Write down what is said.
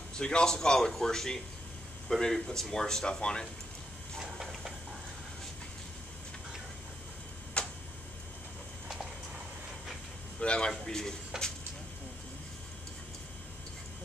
So you can also call it a core sheet, but maybe put some more stuff on it. But that might be.